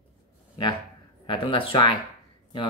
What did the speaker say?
Nè, rồi chúng ta xoay. Nhưng mà